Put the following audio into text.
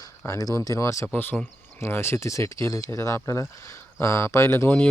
आणि 2-3 वर्षापासून शेती सेट केली. त्याच्यात आपल्याला पहिले दोन.